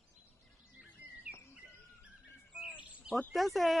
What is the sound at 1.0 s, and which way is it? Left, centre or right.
Bird, right.